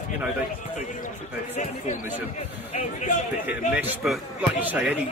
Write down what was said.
You know, their sort of form is a bit hit and miss, but like you say, any